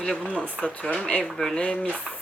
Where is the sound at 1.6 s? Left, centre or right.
Left.